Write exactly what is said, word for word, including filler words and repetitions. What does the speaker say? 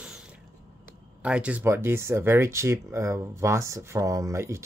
I just bought this uh, very cheap uh, vase from IKEA.